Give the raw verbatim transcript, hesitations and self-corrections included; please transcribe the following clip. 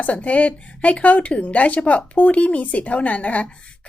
สนเทศให้เข้าถึงได้เฉพาะผู้ที่มีสิทธิ์เท่านั้นนะคะ